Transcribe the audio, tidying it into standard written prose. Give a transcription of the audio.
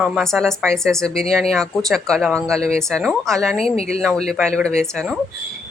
Masala spices, biryani ఆకు, చెక్క, లవంగాలు వేసాను. అలానే మిగిలిన ఉల్లిపాయలు కూడా వేసాను.